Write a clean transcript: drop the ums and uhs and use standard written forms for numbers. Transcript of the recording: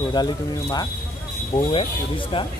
Dali tumi ma, bou ek, udis na.